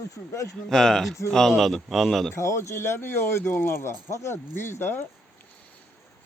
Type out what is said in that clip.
3-5 günde He, bitirirler. anladım, anladım. Kaoç ileri yoktu onlarda. Fakat biz de.